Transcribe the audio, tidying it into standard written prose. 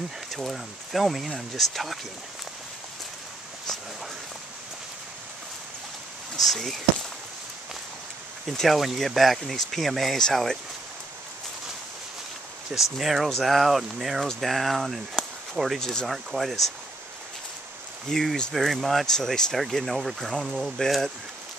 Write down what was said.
To what I'm filming, I'm just talking. So, let's see. You can tell when you get back in these PMAs how it just narrows out and narrows down, and portages aren't quite as used very much, so they start getting overgrown a little bit.